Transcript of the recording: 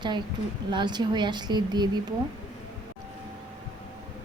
একটু লালচে হয়ে আসলে দিয়ে দিব।